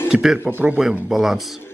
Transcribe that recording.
Теперь попробуем баланс.